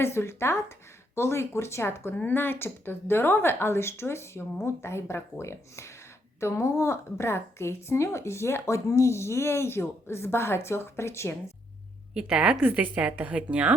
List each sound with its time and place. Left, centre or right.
0.0 s a woman's voice: left
12.1 s a woman's voice: centre